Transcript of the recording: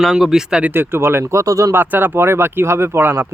পূর্ণাঙ্গ বিস্তারিত একটু বলেন, কতজন বাচ্চারা পড়ে বা কিভাবে পড়ান আপনি?